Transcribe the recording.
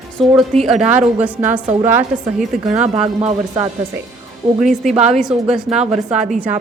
16થી 18 ઓગસ્ટના સૌરાષ્ટ્ર સહિત ઘણા ભાગમાં વરસાદ થશે. 19થી 22 ઓગસ્ટના વરસાદી.